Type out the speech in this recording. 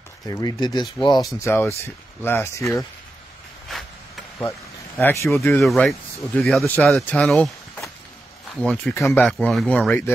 They redid this wall since I was last here. But actually, we'll do the other side of the tunnel once we come back. We're only going right there.